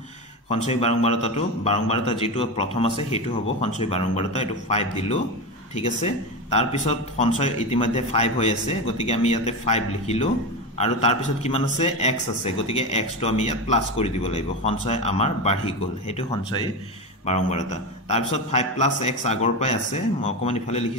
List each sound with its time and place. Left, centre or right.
0.5 s speech: centre